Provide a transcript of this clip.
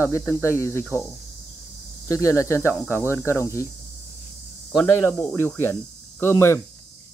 Biết tiếng Tây thì dịch hộ. Trước tiên là trân trọng cảm ơn các đồng chí. Còn đây là bộ điều khiển cơ mềm.